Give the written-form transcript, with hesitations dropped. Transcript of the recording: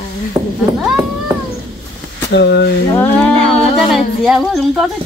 Cái này chị à, chúng có.